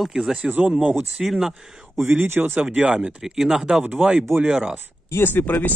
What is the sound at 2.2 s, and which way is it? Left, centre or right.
Speech, right.